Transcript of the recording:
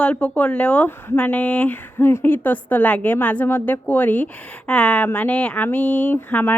গল্প করলেও মানে ইতস্ত লাগে, মাঝে মধ্যে করি। মানে আমি আমার।